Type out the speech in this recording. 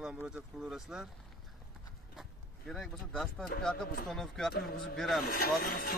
Murojaat qilaverasizlar. Kerak bo'lsa, доставка qilib, установка qilib yurg'izib beramiz. Hozir.